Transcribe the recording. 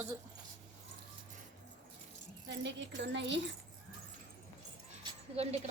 రండి, ఇక్కడ ఉన్నాయి. ఇదిగోండి ఇక్కడ.